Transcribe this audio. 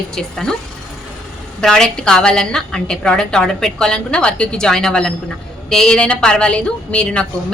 చేస్తాను. ప్రోడక్ట్ కావాలన్నా, అంటే ప్రోడక్ట్ ఆర్డర్ పెట్టుకోవాలనుకున్నా, వర్క్కి జాయిన్ అవ్వాలనుకున్నా, ఏదైనా పర్వాలేదు, మీరు నాకు.